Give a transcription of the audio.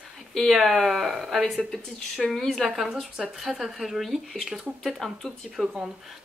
Et avec cette petite chemise là comme ça, je trouve ça très très très joli. Et je la trouve peut-être un tout petit peu grande.